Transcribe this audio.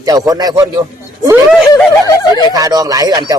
เจ้าคนนายคนอยู่ สิได้ค่าดองหลายคือกันเจ้า